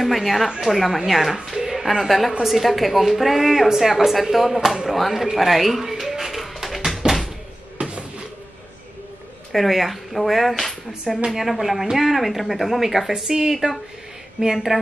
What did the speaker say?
Mañana por la mañana anotar las cositas que compré, o sea, pasar todos los comprobantes para ahí. Pero ya, lo voy a hacer mañana por la mañana mientras me tomo mi cafecito, mientras